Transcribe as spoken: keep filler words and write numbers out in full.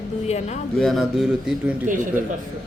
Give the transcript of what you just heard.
দুই আনা। দুই আনা দুই রতি, টোয়েন্টি টু।